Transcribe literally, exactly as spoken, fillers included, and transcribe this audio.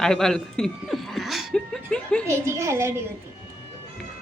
काय बाल्कनी? त्याची गॅलरी होती.